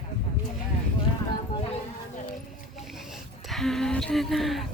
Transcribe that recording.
Tara na.